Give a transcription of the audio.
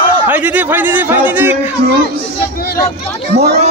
Phai di di, phai di di, phai di di. Culture troops. Morung.